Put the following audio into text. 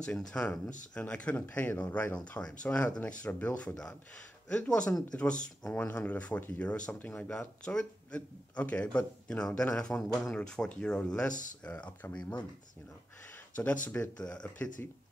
In terms, and I couldn't pay it right on time. So I had an extra bill for that. It wasn't, it was 140 euro, something like that. So it okay, but you know, then I have €140 less upcoming month, you know. So that's a bit a pity.